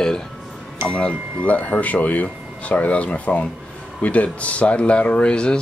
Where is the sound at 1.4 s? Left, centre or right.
Left.